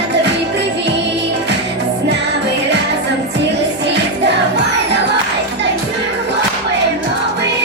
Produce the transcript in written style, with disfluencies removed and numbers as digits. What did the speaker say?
Тобі привіт, з нами разом цілий світ. Давай, давай, танцюй, хлопаємо, новий.